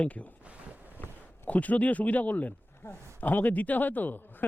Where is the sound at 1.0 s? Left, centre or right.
Left.